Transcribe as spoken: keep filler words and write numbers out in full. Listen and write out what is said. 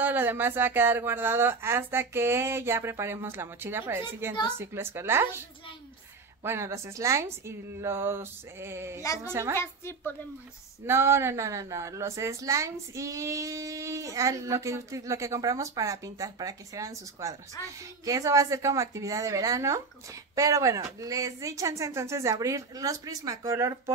Todo lo demás va a quedar guardado hasta que ya preparemos la mochila para el siguiente ciclo escolar. Los slimes. Bueno, los slimes y los... Eh, Las ¿cómo se llama? Sí podemos. No, no, no, no, no. Los slimes y ah, lo que, lo que compramos para pintar, para que hicieran sus cuadros. Ah, sí. Que eso va a ser como actividad de verano. Pero bueno, les di chance entonces de abrir los Prismacolor.